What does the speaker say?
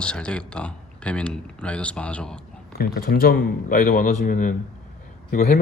잘 되겠다. 배민 라이더스 많아져갖고. 그러니까 점점 라이더 많아지면은 이거 헬멧.